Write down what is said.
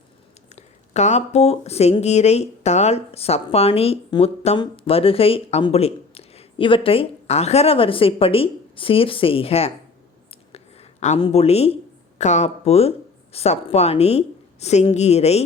காப்பு, செங்கீரை, தாள், சப்பானி, முத்தம், வருகை, அம்புலி இவற்றை அகர வரிசைப்படி சீர் செய்க. அம்புலி, காப்பு, சப்பானி, செங்கீரை.